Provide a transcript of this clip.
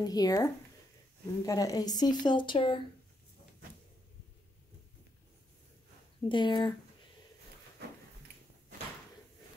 Here, I've got an AC filter there.